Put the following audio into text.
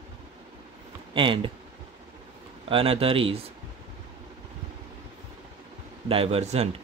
and another is divergent.